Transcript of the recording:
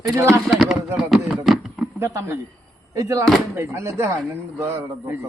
এই যে last line. এবারে যেটা দে, এটা দিতাম না। এই যে লাস্ট লাইন ভাই। আনে দেখান, আনে দয়া।